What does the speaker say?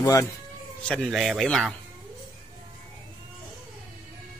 Bên xanh lè bảy màu.